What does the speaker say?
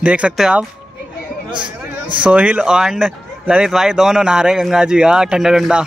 देख सकते हो आप, सोहिल एंड ललित भाई दोनों नहा रहे गंगा जी। हाँ ठंडा ठंडा।